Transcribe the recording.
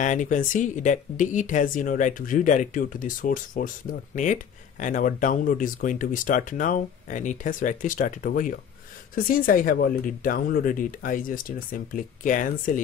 And you can see that it has, you know, right, redirected you to the sourceforge.net, and our download is going to be started now, and it has rightly started over here. So since I have already downloaded it, I just, you know, simply cancel